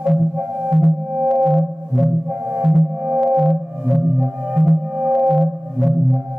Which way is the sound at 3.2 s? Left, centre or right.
Centre.